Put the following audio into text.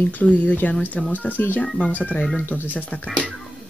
Incluido ya nuestra mostacilla, vamos a traerlo entonces hasta acá.